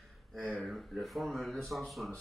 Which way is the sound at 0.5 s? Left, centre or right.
Centre.